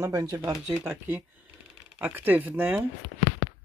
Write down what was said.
Będzie bardziej taki aktywny.